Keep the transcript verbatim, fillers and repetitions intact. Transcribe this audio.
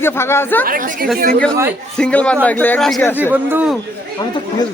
ফাঁকা আছে, single single বান্দা এগুলো একদিকে আছে। বন্ধু, আমি তো।